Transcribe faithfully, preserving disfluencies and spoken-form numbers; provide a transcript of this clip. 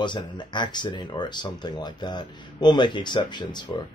Wasn't an accident or something like that. We'll make exceptions for.